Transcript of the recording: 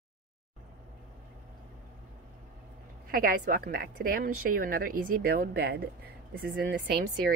Hi guys, welcome back. Today I'm going to show you another EasiBuild bed. This is in the same series.